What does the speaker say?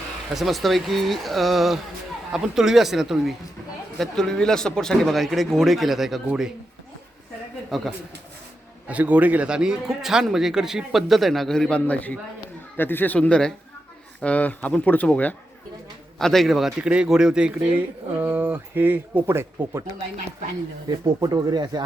असं मस्तपैकी आपण तुळवी असते ना तुळवी, त्या तुळवीला सपोर्टसाठी बघा इकडे घोडे केलेत आहे का, घोडे हो का, असे घोडे केलेत. आणि खूप छान म्हणजे इकडची पद्धत आहे ना घरी बांधण्याची, ती अतिशय सुंदर आहे. आपण पुढचं बघूया. आता इकडे बघा, तिकडे घोडे होते, इकडे हे पोपट आहेत, पोपट, हे पोपट वगैरे असे.